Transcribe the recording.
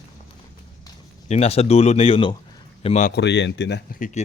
Yung nasa dulo na yun, oh, yung mga kuryente na. Nakikita.